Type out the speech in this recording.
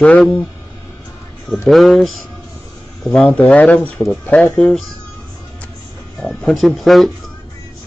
Jordan for the Bears. Davante Adams for the Packers. Printing plate.